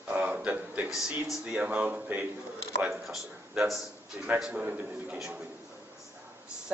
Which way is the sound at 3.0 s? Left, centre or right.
Centre.